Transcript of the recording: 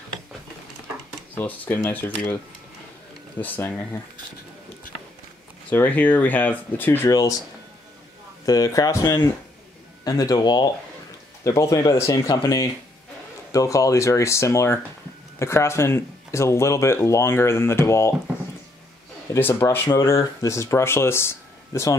So let's just get a nicer view of this thing right here. So right here we have the two drills, the Craftsman and the DeWalt. They're both made by the same company. Build quality is very similar. The Craftsman is a little bit longer than the DeWalt. It is a brush motor. This is brushless. This one